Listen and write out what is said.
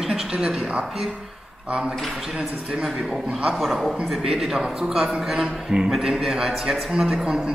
Schnittstelle, die API. Da gibt es verschiedene Systeme wie OpenHub oder OpenWB, die darauf zugreifen können, mit denen bereits jetzt hunderte Kunden